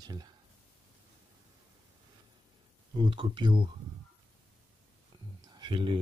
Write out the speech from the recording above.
Вот купил филе.